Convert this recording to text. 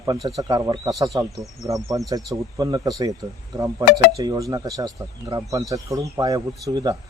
ग्रामपंचायतचा कारभार कसा चालतो, ग्रामपंचायतचं उत्पन्न कसं येतं, ग्रामपंचायतच्या योजना कशा असतात, ग्रामपंचायतकडून पायाभूत सुविधा.